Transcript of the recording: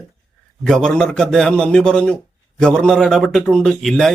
ഗവർണർക്ക് അദ്ദേഹം നന്ദി പറഞ്ഞു. ഗവർണർ ഇടപെട്ടിട്ടുണ്ട്, ഇല്ല.